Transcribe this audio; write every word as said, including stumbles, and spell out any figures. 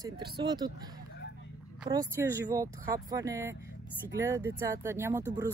Се интересуват от простия живот, хапване, си гледат децата, нямат образование.